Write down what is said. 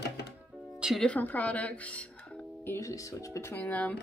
Two different products. I usually switch between them.